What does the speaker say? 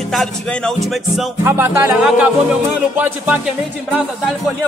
Te ganhei na última edição. A batalha acabou, meu mano, pode pá que é made em brasa, dá folhinha.